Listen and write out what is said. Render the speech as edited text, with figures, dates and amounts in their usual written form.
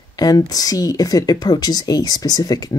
and see if it approaches a specific